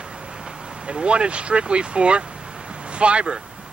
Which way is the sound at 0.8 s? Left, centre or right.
Right.